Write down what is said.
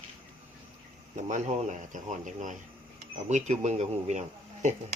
น้ำมันเฮาน่าจะร้อนจักหน่อย เอามือจุ่มเบิ่งก็ฮู้พี่น้อง